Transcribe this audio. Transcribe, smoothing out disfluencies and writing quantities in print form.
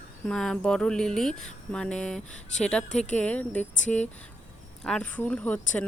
বড় লিলি, মানে সেটার থেকে দেখছি আর ফুল হচ্ছে না।